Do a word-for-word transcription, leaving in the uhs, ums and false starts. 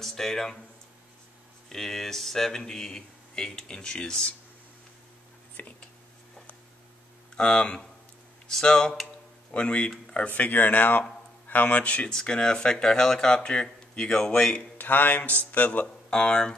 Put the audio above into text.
Statum is seventy-eight inches, I think. Um, so when we are figuring out how much it's gonna affect our helicopter, you go weight times the arm.